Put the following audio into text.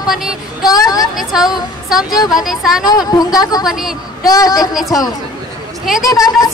पनि डर देख्नेछौ, सम्झ्यौ भने सानो ढुङ्गाको पनि डर देख्नेछौ। फेदीबाट।